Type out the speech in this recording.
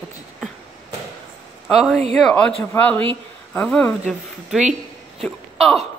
Oh, here, Ultra probably. 3, 2, oh.